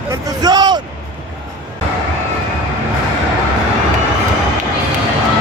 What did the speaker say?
تلفزيون.